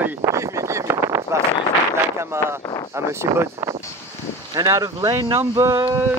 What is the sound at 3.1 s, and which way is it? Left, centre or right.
Speech, right.